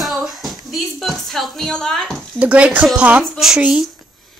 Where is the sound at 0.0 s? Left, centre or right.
Centre.